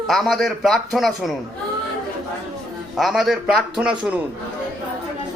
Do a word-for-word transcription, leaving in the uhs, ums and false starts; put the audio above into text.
আমাদের প্রার্থনা শুনুন, আমাদের প্রার্থনা শুনুন।